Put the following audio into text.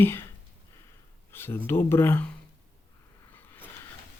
Все добре.